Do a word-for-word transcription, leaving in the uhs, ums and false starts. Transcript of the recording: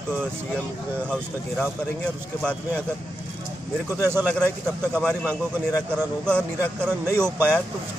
C M house का घेराव करेंगे और उसके बाद में अगर मेरे को तो ऐसा लग रहा है कि तब तक हमारी मांगों का निराकरण होगा और निराकरण नहीं हो पाया तो।